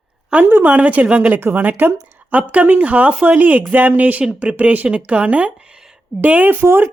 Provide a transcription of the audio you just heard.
அன்பு மாணவ செல்வங்களுக்கு வணக்கம். Upcoming half yearly examination ப்ரிப்பரேஷனுக்கான டே 4.